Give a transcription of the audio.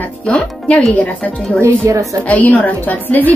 እናትየውም ያው የየራሳቸው ህይወት ይኖራቸዋል። ስለዚህ